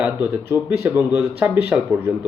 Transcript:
2024 এবং 2026 সাল পর্যন্ত।